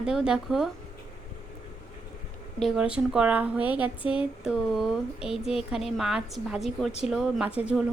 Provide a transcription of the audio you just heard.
দেখো ডেকোরেশন করা হয়ে গেছে। তো এই যে এখানে মাছ ভাজি করছিল, মাছের ঝোল।